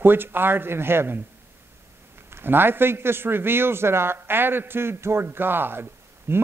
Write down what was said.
which art in heaven. And I think this reveals that our attitude toward God